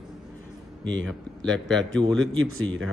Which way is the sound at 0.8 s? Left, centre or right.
Right.